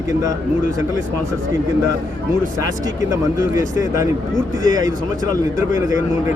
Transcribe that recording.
కింద, 3 central sponsor scheme కింద, 3 శాస్కీ కింద మంజూరు చేస్తే దాన్ని పూర్తి చేయ 5 సంవత్సరాలు నిద్రపోయిన జగన్మోహన్ రెడ్డి.